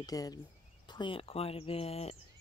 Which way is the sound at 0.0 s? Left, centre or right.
Centre.